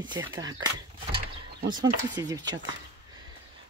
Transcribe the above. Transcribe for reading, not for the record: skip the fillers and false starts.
Так. Вот смотрите, девчата.